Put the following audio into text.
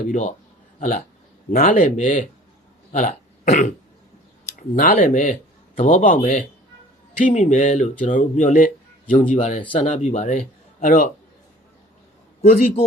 ပြီးတော့ဟလာနားလည်မယ်ဟလာနားလည်မယ်သဘောပေါက်မယ်ထိမိမယ်လို့ကျွန်တော်တို့မျှော်လင့်ယုံကြည်ပါတယ်ဆန္ဒပြုပါတယ်။အဲ့တော့ကိုစီကို။